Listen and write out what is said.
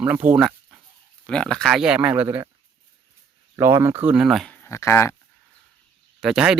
ลำพูนอะ ตัวเนี้ยราคาแย่มากเลยตัวเนี้ย รอให้มันขึ้นหน่อยราคา แต่จะให้